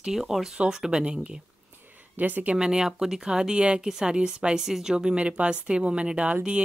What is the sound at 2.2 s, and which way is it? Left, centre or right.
Speech, right.